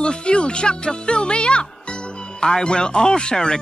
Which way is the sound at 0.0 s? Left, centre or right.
Left.